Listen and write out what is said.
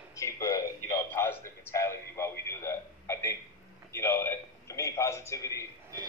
Keep a positive mentality while we do that. I think, for me, positivity is